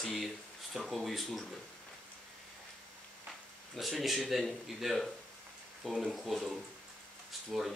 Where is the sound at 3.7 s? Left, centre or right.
Centre.